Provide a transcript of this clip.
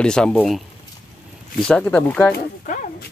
Disambung. Bisa kita buka ya?